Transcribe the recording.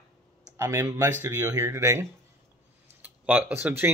I'm in my studio here today. Some changes.